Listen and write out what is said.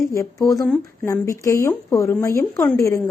எப்போதும் நம்பிக்கையும் பொறுமையும் கொண்டிருங்கள்.